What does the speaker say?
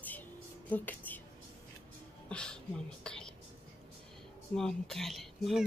Look at you. Ah, mama kale. Mama kale. Mama.